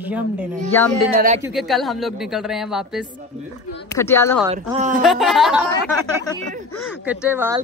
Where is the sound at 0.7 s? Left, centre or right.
Centre.